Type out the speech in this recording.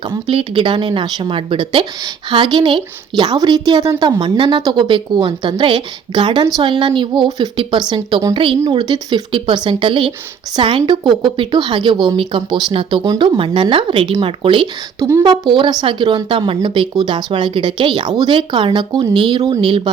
Complete ಗಿಡನೇ ನಾಶ ಮಾಡಿಬಿಡುತ್ತೆ. ಹಾಗೆಯೇ ಯಾವ ರೀತಿಯಾದಂಥ ಮಣ್ಣನ್ನು ತಗೋಬೇಕು ಅಂತಂದರೆ, ಗಾರ್ಡನ್ ಸಾಯಿಲ್ನ ನೀವು 50% ತೊಗೊಂಡ್ರೆ, ಇನ್ನು ಉಳಿದಿದ್ದು 50%ಅಲ್ಲಿ ಸ್ಯಾಂಡು, ಕೋಕೋಪೀಟು ಹಾಗೆ ವರ್ಮಿ ಕಂಪೋಸ್ಟ್ನ ತೊಗೊಂಡು ಮಣ್ಣನ್ನು ರೆಡಿ ಮಾಡ್ಕೊಳ್ಳಿ. ತುಂಬ ಪೋರಸ್ ಆಗಿರುವಂಥ ಮಣ್ಣು ಬೇಕು ದಾಸವಾಳ ಗಿಡಕ್ಕೆ. ಯಾವುದೇ ಕಾರಣಕ್ಕೂ ನೀರು ನಿಲ್ಬಾರ್ದು.